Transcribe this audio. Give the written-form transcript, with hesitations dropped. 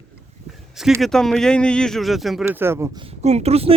Скільки там, я й не їжджу вже цим прицепом. Кум, трусни.